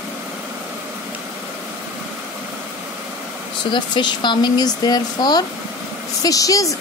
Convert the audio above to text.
So the fish farming is there for fishes.